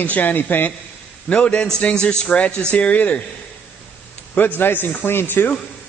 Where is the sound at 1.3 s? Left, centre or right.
Left.